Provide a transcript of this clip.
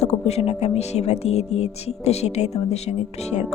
তো গোপুসোনাকে আমি সেবা দিয়ে দিয়েছি, তো সেটাই তোমাদের সঙ্গে একটু শেয়ার।